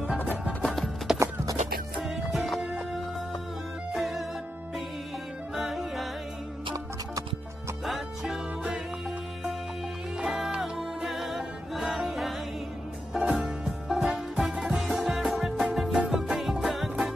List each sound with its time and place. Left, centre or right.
0.2 s music: left
1.1 s music: centre
2.0 s music: centre
2.6 s music: centre
3.9 s music: centre
5.5 s music: centre
7.8 s music: centre
10.1 s music: centre
10.6 s music: centre